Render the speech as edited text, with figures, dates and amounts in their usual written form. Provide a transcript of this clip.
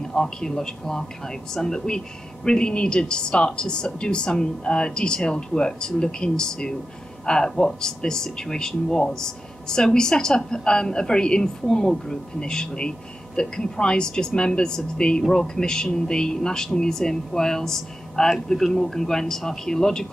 Archaeological archives, and that we really needed to start to do some detailed work to look into what this situation was. So we set up a very informal group initially that comprised just members of the Royal Commission, the National Museum of Wales, the Glamorgan Gwent Archaeological